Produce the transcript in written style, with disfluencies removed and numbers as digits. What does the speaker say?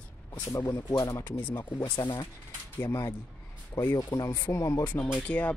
kwa sababu amekuwa na matumizi makubwa sana ya maji. Kwa hiyo kuna mfumo ambao tunamwekea.